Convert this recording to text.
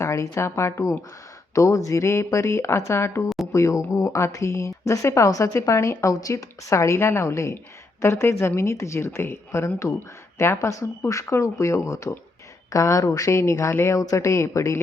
साळीचा पाटू, तो जिरे परी अचाटू उपयोगू आथी. जसे पावसाचे पाणी अवचित साळीला लावले तर ते जमिनीत जिरते, परंतु त्यापासून पुष्कळ उपयोग होतो. का रोषे निघाले अवचटे पडिले.